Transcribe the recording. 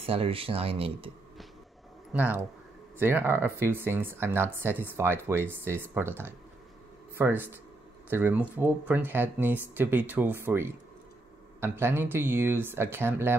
Acceleration I need. Now, there are a few things I'm not satisfied with this prototype. First, the removable printhead needs to be tool-free. I'm planning to use a CAMM.